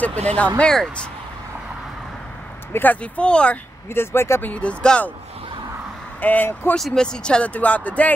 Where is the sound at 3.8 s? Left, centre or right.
Left.